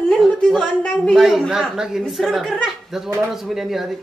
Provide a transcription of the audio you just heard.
Nin matido an naag miyo maxaa? Naag iyo nin iska dhaaf. Misrabi karnaa. Dad walaalo sameynaya adi.